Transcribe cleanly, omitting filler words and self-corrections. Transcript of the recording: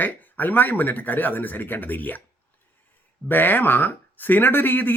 അൽമായ മുന്നേറ്റക്കാർ അതനുസരിക്കേണ്ടതില്ല. Bema synod രീതി.